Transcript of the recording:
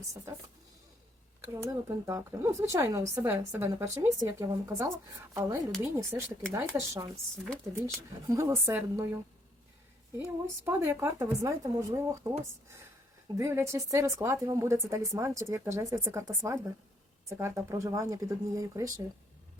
Так? Королева Пентаклів. Ну, звичайно, себе на перше місце, як я вам казала, але людині все ж таки дайте шанс, будьте більш милосердною. І ось падає карта, ви знаєте, можливо, хтось, дивлячись цей розклад, і вам буде це талісман, четвірка жезлів, це карта свадьби, це карта проживання під однією кришею.